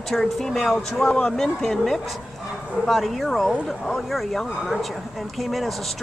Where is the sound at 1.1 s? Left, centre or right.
Left.